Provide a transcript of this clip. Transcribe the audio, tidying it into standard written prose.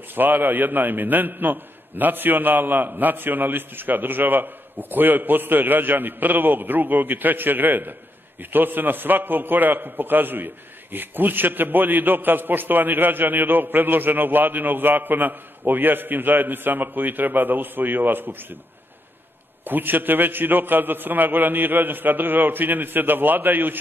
Stvara jedna eminentno nacionalna, nacionalistička država u kojoj postoje građani prvog, drugog i trećeg reda. I to se na svakom koraku pokazuje. I kud ćete bolji dokaz, poštovani građani, od ovog predloženog vladinog zakona o vjerskim zajednicama koji treba da usvoji ova Skupština? Kud ćete veći dokaz da Crna Gora nije građanska država od činjenice da vladajuća